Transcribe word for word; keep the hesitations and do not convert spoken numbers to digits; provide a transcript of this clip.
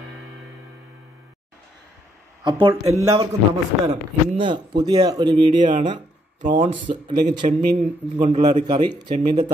അപ്പോൾ എല്ലാവർക്കും നമസ്കാരം. ഇന്ന് പുതിയ ഒരു വീഡിയോ ആണ്. പ്രോൺസ് അല്ലെങ്കിൽ ചെമ്മീൻ കൊണ്ടുള്ള ഒരു കറി. ചെമ്മീന്റെ.